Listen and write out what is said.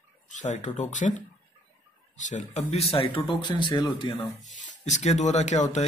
Cytotoxin cell. अब भी cytotoxin cell होती है ना, इसके द्वारा क्या होता है?